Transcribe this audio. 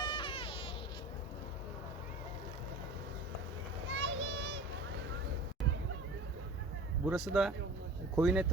Burası da koyun.